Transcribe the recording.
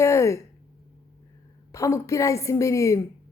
Pamuk prensim benim.